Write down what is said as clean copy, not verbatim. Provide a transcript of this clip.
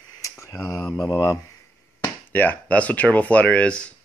Yeah, that's what Turboflutter is.